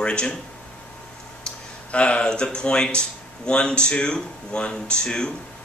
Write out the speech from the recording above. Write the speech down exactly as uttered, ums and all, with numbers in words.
Origin. Uh, the point one, two, one, two.